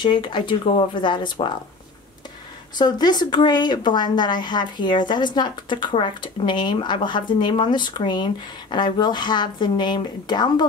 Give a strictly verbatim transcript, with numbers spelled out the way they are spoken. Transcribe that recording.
Jig, I do go over that as well. So this gray blend that I have here, that is not the correct name. I will have the name on the screen, and I will have the name down below.